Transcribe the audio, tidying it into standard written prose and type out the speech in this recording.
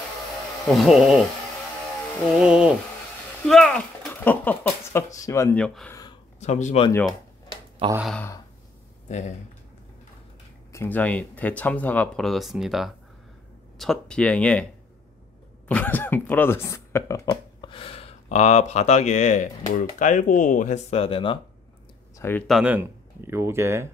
오오오, 으아! 잠시만요. 잠시만요. 아, 네. 굉장히 대참사가 벌어졌습니다. 첫 비행에 부러졌어요. 아, 바닥에 뭘 깔고 했어야 되나? 자, 일단은 요게.